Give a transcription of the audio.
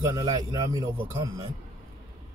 Gonna, like, you know what I mean, overcome, man.